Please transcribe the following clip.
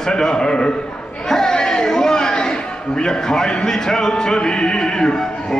Said to her, Hey, wife! Will you kindly tell to me?